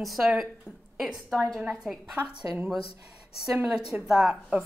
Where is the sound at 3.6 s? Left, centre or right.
Centre.